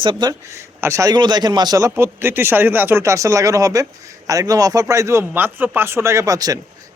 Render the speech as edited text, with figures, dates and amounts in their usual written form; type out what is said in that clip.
আপনার। আর শাড়িগুলো দেখেন মাশাআল্লাহ, প্রত্যেকটি শাড়ি কিন্তু আঁচল টার্সেল লাগানো হবে। আর একদম অফার প্রাইস দিব মাত্র 500 টাকা পাচ্ছেন।